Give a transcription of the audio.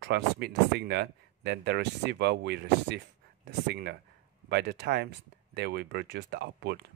Transmit the signal, then the receiver will receive the signal. By the times, they will produce the output.